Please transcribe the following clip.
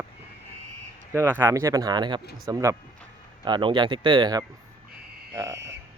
เรื่องราคาไม่ใช่ปัญหานะครับสำหรับ หนองยางแทรกเตอร์ครับ